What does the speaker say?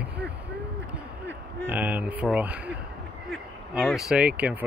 And for our sake and for